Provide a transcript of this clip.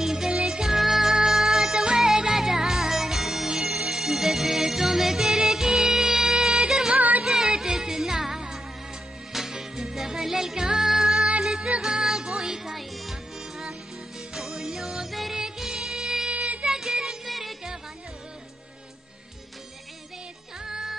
ዘይብልካ ተወዳዳሪ፣ ብፍጹም ብርኪ ግርማ ቅድስና ዝተኸለልካ ንስኻ ጎይታ ኢኻ። ኩሉ ብርኪ ዘግር ብርክኻሎ ንዕቤትካ።